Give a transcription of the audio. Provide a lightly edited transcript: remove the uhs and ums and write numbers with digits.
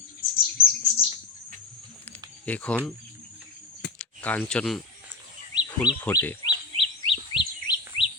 এখন কাঞ্চন ফুল ফোটে।